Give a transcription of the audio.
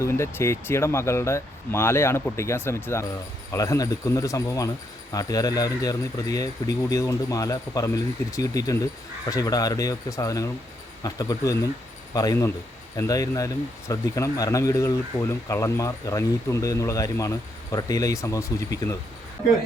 ചേച്ചിയുടെ മകളുടെ മാലയാണ് പൊട്ടിക്കാൻ ശ്രമിച്ചത്. വളരെ നടുക്കുന്നൊരു സംഭവമാണ്. നാട്ടുകാരെല്ലാവരും ചേർന്ന് ഈ പ്രതിയെ പിടികൂടിയത് കൊണ്ട് മാല ഇപ്പോൾ പറമ്പിൽ നിന്ന് തിരിച്ചു കിട്ടിയിട്ടുണ്ട്. പക്ഷേ ഇവിടെ ആരുടെയൊക്കെ സാധനങ്ങളും നഷ്ടപ്പെട്ടു എന്നും പറയുന്നുണ്ട്. എന്തായിരുന്നാലും ശ്രദ്ധിക്കണം, മരണ വീടുകളിൽ പോലും കള്ളന്മാർ ഇറങ്ങിയിട്ടുണ്ട് എന്നുള്ള കാര്യമാണ് കൊരട്ടിയിലെ ഈ സംഭവം സൂചിപ്പിക്കുന്നത്.